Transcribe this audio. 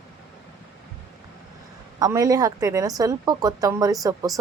ಆಮೇಲೆ ಹಾಕ್ತಾ ಇದ್ದೇನೆ ಸ್ವಲ್ಪ ಕೊತ್ತಂಬರಿ ಸೊಪ್ಪು.